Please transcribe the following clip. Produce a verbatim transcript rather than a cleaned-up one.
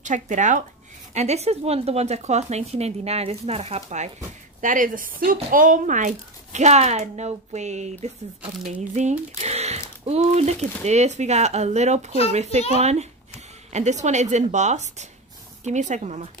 Checked it out. And this is one of the ones that cost nineteen ninety-nine. This is not a hot buy. That is a soup. Oh my god, no way. This is amazing. Ooh, look at this. We got a little Purrific one. And this one is embossed. Give me a second, Mama.